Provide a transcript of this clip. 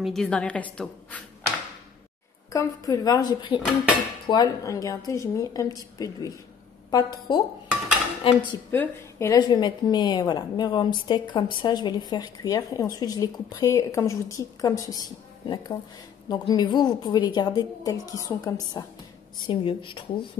Ils disent dans les restos. Comme vous pouvez le voir, j'ai pris une petite poêle. Regardez, j'ai mis un petit peu d'huile. Pas trop, un petit peu. Et là, je vais mettre mes rumsteaks comme ça. Je vais les faire cuire. Et ensuite, je les couperai, comme je vous dis, comme ceci. D'accord? Donc, mais vous, vous pouvez les garder tels qu'ils sont comme ça. C'est mieux, je trouve.